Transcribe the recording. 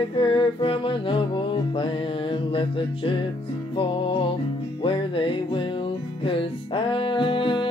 From a noble plan, let the chips fall where they will, 'cause I.